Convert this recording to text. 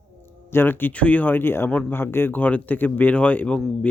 যেন কিছুই হয়নি এমন ভাগ্যে ঘরের থেকে বের হয় এবং।